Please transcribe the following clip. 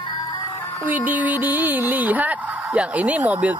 Widih, widih, lihat. Yang ini mobil.